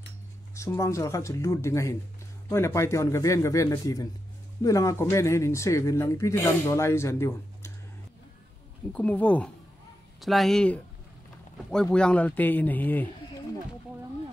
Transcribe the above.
Sum vang chal khat chu lut ding ahin. Loi le pai te hon gaven gaven nati uvin. Noi langa comment hin hin sei uvin lang ipi ti damdol a ijen diu. Kum uvo. Chulai hi Oipu Janglal te in ahi.